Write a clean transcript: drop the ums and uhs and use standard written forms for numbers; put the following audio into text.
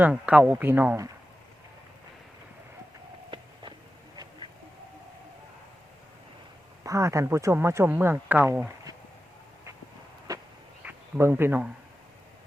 องเก่าพี่น้อง พาท่านผู้ชมมาชมเมืองเก่า เบิ่งพี่น้อง